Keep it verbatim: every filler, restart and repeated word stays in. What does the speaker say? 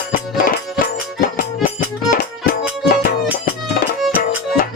(no speech)